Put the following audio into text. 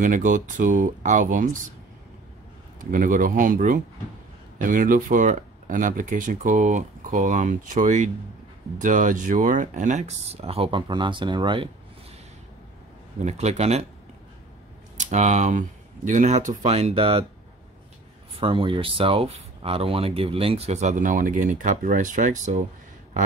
Gonna go to albums. I'm gonna go to homebrew, and we're gonna look for an application called Choi DeJur NX. I hope I'm pronouncing it right. I'm gonna click on it. You're gonna have to find that firmware yourself. I don't want to give links because I do not want to get any copyright strikes, so I